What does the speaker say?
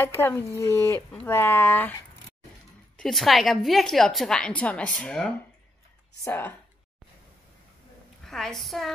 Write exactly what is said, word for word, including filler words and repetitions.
Kom hjem, hva? Det trækker virkelig op til regn, Thomas. Ja. Så. Hej Søren.